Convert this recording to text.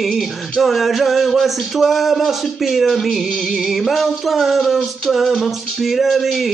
Dans la jungle, c'est toi, Marsupilami. Balance-toi, balance-toi, Marsupilami.